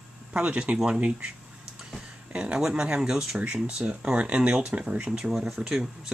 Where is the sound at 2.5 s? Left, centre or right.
Centre.